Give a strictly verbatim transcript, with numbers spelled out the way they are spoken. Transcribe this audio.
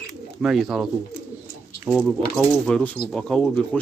ميت على طول. هو بيبقى قوي وفيروسه بيبقى قوي، بيخش.